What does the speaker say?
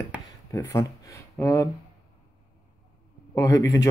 Bit of fun. Well, I hope you've enjoyed.